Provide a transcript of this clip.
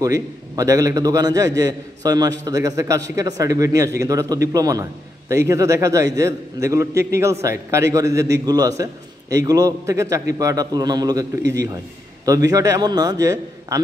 করি। হয় দেখা গেলো একটা দোকানে যায় যে 6 মাস তাদের কাছ থেকে কাজ শিখে একটা সার্টিফিকেট নিয়ে আসি, কিন্তু ওটা তো ডিপ্লোমা নয়। তাই এই ক্ষেত্রে দেখা যায় যে যেগুলো টেকনিক্যাল সাইড, কারিগরি যে দিকগুলো আছে, এইগুলো থেকে চাকরি পাওয়াটা তুলনামূলক একটু ইজি হয়। তবে বিষয়টা এমন না যে আমি।